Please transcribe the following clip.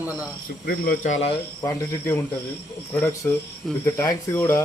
సుప్రీంలో చాలా క్వాంటిటీ ఉంటుంది products, with tanks కూడా.